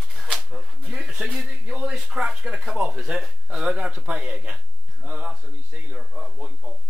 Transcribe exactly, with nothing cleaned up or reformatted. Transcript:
Crap up. You, so you, you, all this crap's going to come off, is it? Oh, I'm going to have to paint it again. No, that's only sealer. That'll wipe off.